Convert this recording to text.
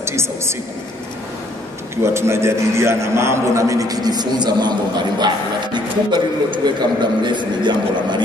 9 usiku tukiwa tunajadiliana mambo na mimi nikijifunza mambo mbalimbali, lakini kubwa lililotuweka muda mrefu ni jambo la.